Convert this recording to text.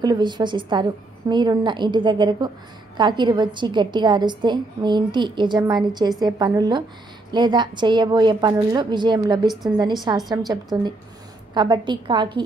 విశ్వసిస్తారు. మీరున్న ఇంటి దగ్గరకు కాకిరి వచ్చి గట్టిగా అరిస్తే మీ ఇంటి యజమాని చేసే పనుల్లో లేదా చేయబోయే పనుల్లో విజయం లభిస్తుందని శాస్త్రం చెబుతుంది. కాబట్టి కాకి.